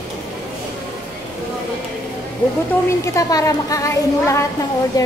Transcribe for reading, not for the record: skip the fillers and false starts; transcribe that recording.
Gugutumin kita para makakain mo lahat ng order.